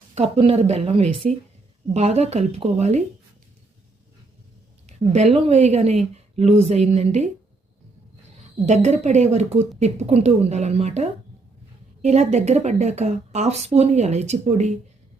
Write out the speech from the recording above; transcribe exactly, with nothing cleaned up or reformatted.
కప్పున్నర బెల్లం వేసి బాగా కలుపుకోవాలి. బెల్లం వేయగానే లూజ్ అయిందండి. దగ్గర పడే వరకు తిప్పుకుంటూ ఉండాలన్నమాట. ఇలా దగ్గర పడ్డాక హాఫ్ స్పూన్ ఎలైచి పొడి.